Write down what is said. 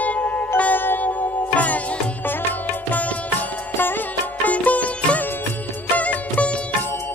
(no speech)